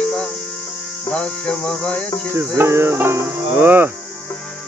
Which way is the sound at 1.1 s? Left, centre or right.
Centre.